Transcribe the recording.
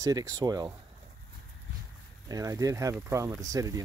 Acidic soil. And I did have a problem with acidity.